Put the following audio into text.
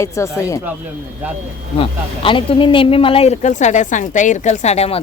असं हे. प्रॉब्लेम नाही, जात नाही. हां, आणि तुम्ही नेहमी मला इरकल साड्या सांगता, इरकल साड्यामध्ये.